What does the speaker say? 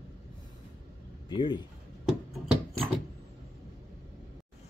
Beauty.